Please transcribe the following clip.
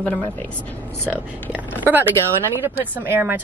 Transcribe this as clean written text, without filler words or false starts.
In my face. So yeah, we're about to go, and I need to put some air in my